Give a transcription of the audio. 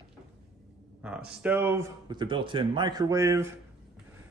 Stove with the built-in microwave.